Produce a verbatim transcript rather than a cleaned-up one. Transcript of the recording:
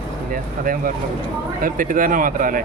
ഇല്ല, അദ്ദേഹം പറഞ്ഞ അതൊരു തെറ്റിദ്ധാരണ മാത്രമല്ലേ?